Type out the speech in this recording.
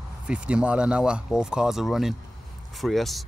50 mile an hour, both cars are running. 3S.